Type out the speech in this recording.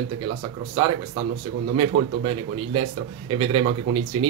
Che la sa crossare, quest'anno secondo me molto bene con il destro e vedremo anche con il sinistro.